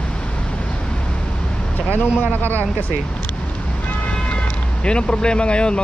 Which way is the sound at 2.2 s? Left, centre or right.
Left.